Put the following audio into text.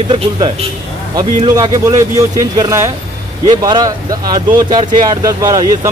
इधर खुलता है। अभी इन लोग आके बोले अभी वो चेंज करना है, ये 12 2 4 6 8 10 12 ये।